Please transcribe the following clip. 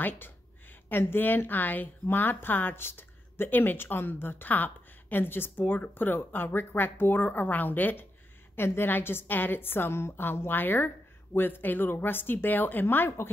And then I Mod Podged the image on the top and just put a rickrack border around it. And then I just added some wire with a little rusty bell. And